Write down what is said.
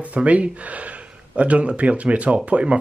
3. That doesn't appeal to me at all. Put in my